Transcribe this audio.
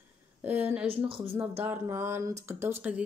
نعجنوا خبزنا في دارنا، نتقداو.